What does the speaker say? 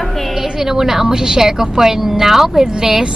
Okay. Guys, yun na muna ang share ko for now with this.